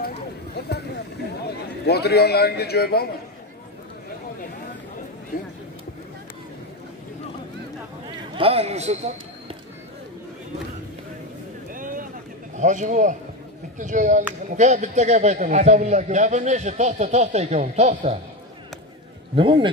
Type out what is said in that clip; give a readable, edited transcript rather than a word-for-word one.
Botir yonlaringda joy bormi? Ha, Nursulton. Hoji buva, bitta joy oling. Uka, bitta gap aytaman. Atabulla aka. Gapimni eshit, to'xta, to'xta ikkoving, to'xta. Nima?